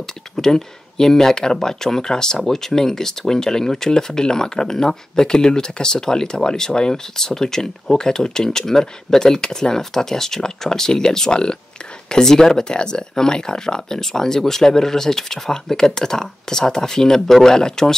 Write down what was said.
ውጤት ቡድን የሚያቀርባቸው ምክረ ሀሳቦች መንግስት ወንጀለኞችን ለፍርድ ለማቅረብና በክልሉ ተከስቷል የተባሉ የሰብአዊ መብት ጥሰቶችን፣ ሁከቶችን ጭምር በጥልቀት ለመፍታት ያስችላቸዋል ሲል ገልጿል። ከዚህ ጋር በተያያዘ በማይካድራ በንጹሐን ዜጎች ላይ በደረሰ ጭፍጨፋ በቀጥታ ተሳታፊ ነበሩ ያላቸውን